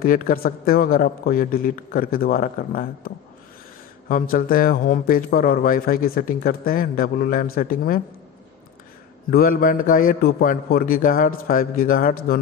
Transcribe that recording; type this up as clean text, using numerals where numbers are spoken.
Create कर सकते हो अगर आपको ये डिलीट करके दोबारा करना है तो। हम चलते हैं होम पेज पर और वाईफाई की सेटिंग करते हैं। WLAN setting में डुअल बैंड का ये 2.4 गीगाहर्ट्ज़, 5 गीगाहर्ट्ज़ दोनों।